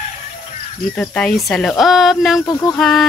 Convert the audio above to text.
Dito tayo sa loob ng puguhan.